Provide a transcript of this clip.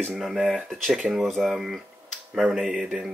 On there. The chicken was marinated in